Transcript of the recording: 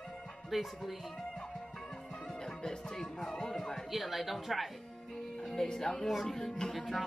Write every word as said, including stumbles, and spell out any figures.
Basically, You best take my own advice. Yeah, like don't try it. I basically, I warn you. The drama.